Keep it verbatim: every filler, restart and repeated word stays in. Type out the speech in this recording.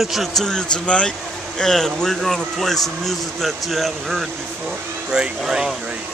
To you tonight, and we're going to play some music that you haven't heard before. Great, great, Uh, great.